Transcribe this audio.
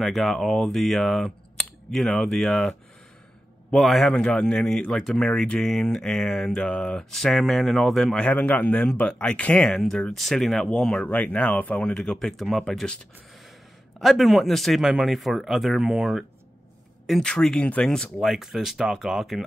I got all the, you know, the, well, I haven't gotten any, like the Mary Jane and Sandman and all them. I haven't gotten them, but I can. They're sitting at Walmart right now if I wanted to go pick them up. I've been wanting to save my money for other more intriguing things like this Doc Ock, and